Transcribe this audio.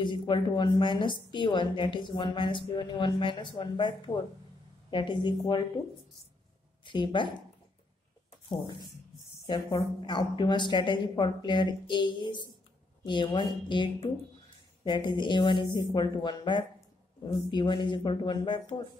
Is equal to 1 minus P1, that is 1 minus P1 is 1 minus 1 by 4, that is equal to 3 by 4. Therefore, optimal strategy for player A is A1 A2, that is A1 is equal to 1 by P1 is equal to 1 by 4.